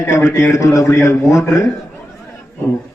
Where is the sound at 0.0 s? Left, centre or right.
Left.